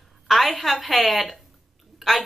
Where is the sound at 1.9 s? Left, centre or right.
Centre.